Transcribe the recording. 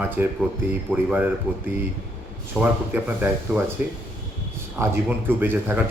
সমাজের প্রতি, পরিবারের প্রতি, সবার প্রতি আপনার দায়িত্ব আছে। আজীবন কেউ বেঁচে থাকার।